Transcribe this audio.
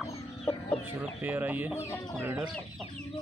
खूबसूरत पेयर है ये ब्रीडर।